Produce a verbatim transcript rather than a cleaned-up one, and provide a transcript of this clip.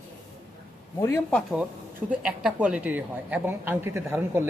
মরিয়ম পাথর শুধু একটা কোয়ালিটিরই হয় এবং আংটিতে ধারণ করলে।